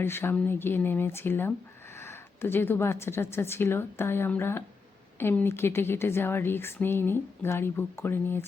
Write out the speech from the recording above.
সামনে গিয়ে নেমেছিলাম। তো যেহেতু বাচ্চা টাচ্চা ছিল তাই আমরা এমনি কেটে কেটে যাওয়ার রিস্ক নিইনি, গাড়ি বুক করে নিয়েছি।